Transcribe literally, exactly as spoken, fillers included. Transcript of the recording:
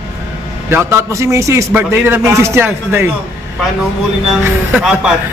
Shoutout mo si Missus Birthday na ng Missus niya today. Paano humuli ng apat?